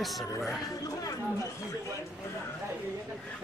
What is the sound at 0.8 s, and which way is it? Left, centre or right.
Chatter, left.